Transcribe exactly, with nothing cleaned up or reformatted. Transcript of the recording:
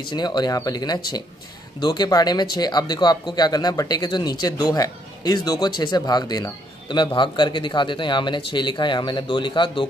खींचनी है और यहाँ पर लिखना है छः। दो के पहाड़े में छः। अब देखो आपको क्या करना है, बटे के जो नीचे दो है इस दो को छः से भाग देना। तो मैं भाग करके दिखा देता हूँ। यहाँ मैंने छः लिखा, यहाँ मैंने दो लिखा, दो।